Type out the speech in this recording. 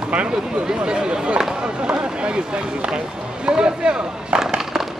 Final? Thank you, thank you. 0-0.